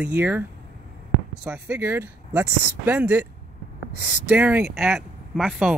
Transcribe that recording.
The year. So I figured, let's spend it staring at my phone.